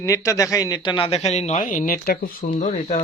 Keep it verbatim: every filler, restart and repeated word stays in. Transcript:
নেটটা দেখাই, নেটটা না দেখালেই নয়। এই নেটটা খুব সুন্দর। এটা।